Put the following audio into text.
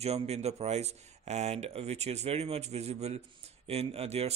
Jump in the price, and which is very much visible in their.